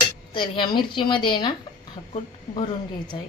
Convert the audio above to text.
तर ह्या मिरचीमध्ये ना हा कूट भरून घ्यायचा आहे.